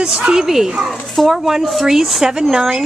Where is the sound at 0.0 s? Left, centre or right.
Centre.